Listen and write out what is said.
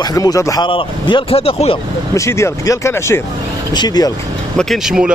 واحد الموجه الحرارة ديالك هذا خويا، ماشي ديالك، ديالك العشير، ماشي ديالك، ما كاينش مولا.